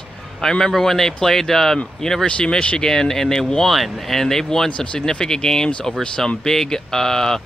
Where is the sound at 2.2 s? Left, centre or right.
Left.